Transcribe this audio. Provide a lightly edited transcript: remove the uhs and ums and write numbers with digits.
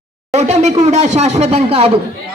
ఓటమి కూడా శాశ్వతం కాదు.